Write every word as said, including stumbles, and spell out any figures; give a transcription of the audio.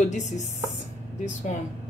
So this is this one.